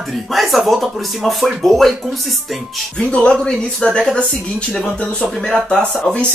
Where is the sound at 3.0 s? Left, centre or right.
Left.